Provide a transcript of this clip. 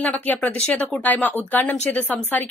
നടത്തിയ പ്രതിഷേധ കൂട്ടായ്മ ഉദ്ഘാടനം ചെയ്ത്.